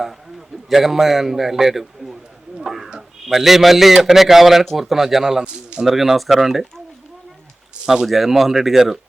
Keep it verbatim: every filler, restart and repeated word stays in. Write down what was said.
జగన్మోహన్ లేడు. మళ్ళీ మళ్ళీ ఇతనే కావాలని కోరుతున్నాం జనాలు. అందరికీ నమస్కారం అండి. మాకు జగన్మోహన్ రెడ్డి గారు.